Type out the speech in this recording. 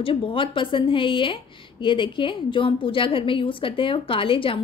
मुझे बहुत पसंद है ये। ये देखिए जो हम पूजा घर में यूज़ करते हैं वो काले जामुन।